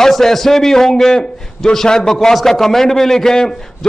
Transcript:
10 ऐसे भी होंगे जो शायद बकवास का कमेंट भी लिखें, जो।